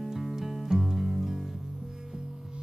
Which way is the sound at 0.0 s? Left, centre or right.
Centre.